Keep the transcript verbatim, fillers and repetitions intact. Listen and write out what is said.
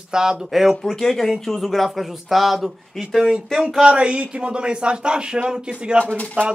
É o porquê que a gente usa o gráfico ajustado. E tem, tem um cara aí que mandou mensagem, tá achando que esse gráfico ajustado